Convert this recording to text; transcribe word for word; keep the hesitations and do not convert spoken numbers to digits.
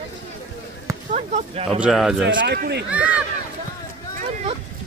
Dobře, Áďo.